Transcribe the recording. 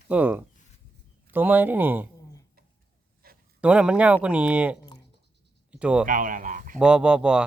เออ ตัวใหม่ดินี่ ตัวนั้นมันยาวกว่านี้โจ เก่าและล่ะ บ่บ่บ่